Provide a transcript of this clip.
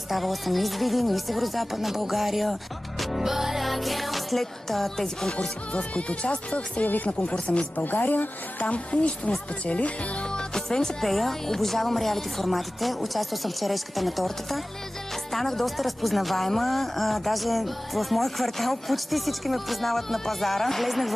Ставала съм Мис Видин, Мис Северозападна България. След тези конкурси, в които участвах, се явих на конкурса Мис България. Там нищо не спечелих. Освен че пея, обожавам реалити форматите. Участвала съм в Черешката на тортата. Станах доста разпознаваема. Даже в моя квартал почти всички ме познават на пазара. Влезнах